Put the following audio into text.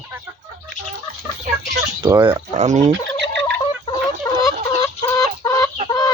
তো আমি।